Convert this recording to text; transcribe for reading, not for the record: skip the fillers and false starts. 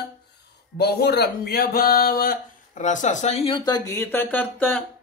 బహురమ్యభావ రస సంయుత గీతకర్త.